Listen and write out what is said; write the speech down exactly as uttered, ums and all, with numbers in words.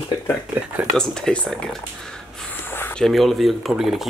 Look that good. It doesn't taste that good. Jamie Oliver, you're probably gonna keep.